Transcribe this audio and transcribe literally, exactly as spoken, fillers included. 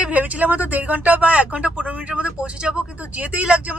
ভেবেছিলাম হয়তো দেড় ঘন্টা বা এক ঘন্টা পনেরো মিনিটের মধ্যে পৌঁছে যাবো, কিন্তু যেতেই লাগছে।